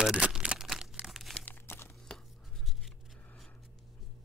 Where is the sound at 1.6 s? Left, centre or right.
Left.